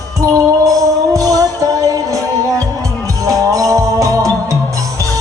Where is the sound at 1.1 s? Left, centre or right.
Right.